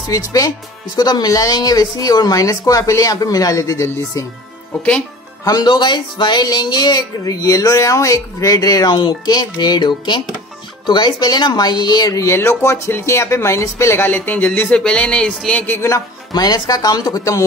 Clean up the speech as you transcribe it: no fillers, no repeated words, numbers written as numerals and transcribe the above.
Switch पे, इसको तो हम मिला लेंगे वैसे ही, और माइनस को पहले यहाँ पे मिला लेते जल्दी से। ओके, हम दो गाइस वायर लेंगे, एक येलो ले रहा हूँ, एक रेड ले रहा हूँ। Okay red, okay तो गाइस पहले ना ये येलो को छिलके यहाँ पे माइनस पे लगा लेते हैं जल्दी से, पहले नहीं इसलिए क्योंकि ना माइनस का काम तो खत्म।